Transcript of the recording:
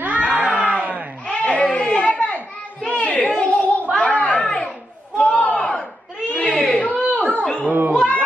9, 8, 7, 6, 5, 4, 3, 2, 1.